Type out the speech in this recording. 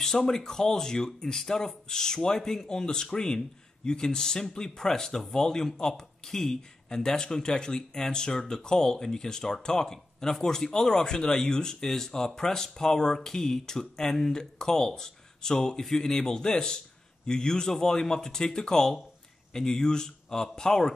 If somebody calls you, instead of swiping on the screen, you can simply press the volume up key, and that's going to actually answer the call and you can start talking. And of course, the other option that I use is press power key to end calls. So if you enable this, you use the volume up to take the call and you use a power